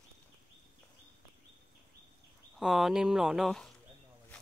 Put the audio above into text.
Ho niag mlom no.